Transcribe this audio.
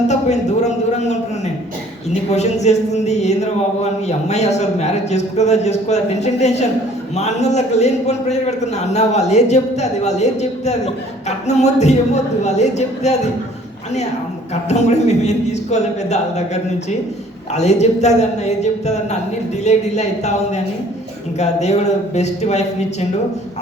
అంతా పోయింది, దూరం దూరంగా ఉంటున్నాను నేను. ఇన్ని క్వశ్చన్స్ చేస్తుంది ఏంద్ర బాబు అని, ఈ అమ్మాయి అసలు మ్యారేజ్ చేసుకుంటుందా చేసుకోదా, టెన్షన్ టెన్షన్. మా అన్నోళ్ళకి లేనిపోని ప్రెషర్ పెడుతున్నా, అన్న వాళ్ళు ఏది చెప్తే అది, వాళ్ళు ఏది చెప్తే అది, కట్నం వద్దు ఏమొద్దు, వాళ్ళు ఏది చెప్తే అది అని. కట్నం కూడా మేమేం తీసుకోవాలి పెద్ద వాళ్ళ దగ్గర నుంచి, వాళ్ళు ఏది చెప్తే అది అన్న, ఏది చెప్తే అది అన్న, అన్నీ డిలే డిలే అవుతా ఉంది అని. ఇంకా దేవుడు బెస్ట్ వైఫ్ని ఇచ్చిండు.